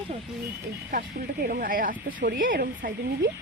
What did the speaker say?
তুই এই কাশফুলটাকে এরকম আস্তে সরিয়ে এরকম সাইডে নিবি।